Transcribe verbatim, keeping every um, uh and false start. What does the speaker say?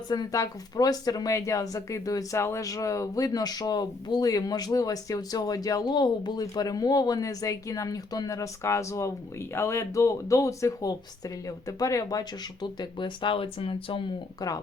Це не так в простір медіа закидується, але ж видно, що були можливості у цього діалогу, були перемовини, за які нам ніхто не розказував, але до, до цих обстрілів. Тепер я бачу, що тут якби ставиться на цьому крапка.